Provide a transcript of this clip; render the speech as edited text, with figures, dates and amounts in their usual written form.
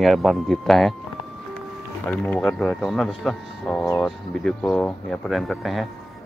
बार गिरता है। अभी मुँह वगैरह धो लेता हूँ ना दोस्तों, और वीडियो को यहाँ पर एंड करते हैं।